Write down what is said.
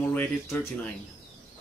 Already 39.